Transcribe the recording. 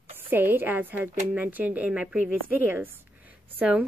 Sage, as has been mentioned in my previous videos. So,